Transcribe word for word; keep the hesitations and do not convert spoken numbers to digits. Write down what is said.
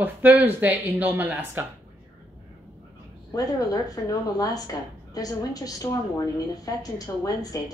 For Thursday in Nome, Alaska. Weather alert for Nome, Alaska. There's a winter storm warning in effect until Wednesday.